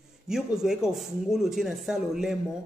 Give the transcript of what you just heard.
Yo kozwa yeka, ofungoli, otie na sala olemo.